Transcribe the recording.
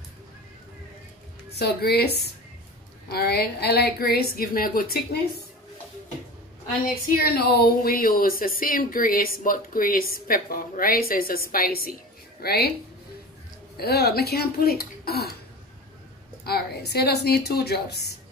So Grace, all right, I like Grace, give me a good thickness. And next here now we use the same Grace, but Grace pepper, right? So it's a spicy, right? Oh, I can't pull it. Ah. All right, so you just need 2 drops.